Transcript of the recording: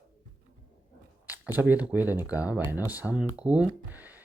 어차피 얘도 구해야 되니까 마이너스 3, 9.